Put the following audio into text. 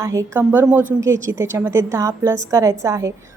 आहे. कंबर मोजून घ्यायची, त्याच्यामध्ये 10 प्लस करायचं आहे.